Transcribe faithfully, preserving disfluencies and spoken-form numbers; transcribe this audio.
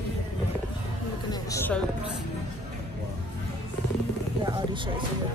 I'm looking at shirts. Yeah, all these shirts in here.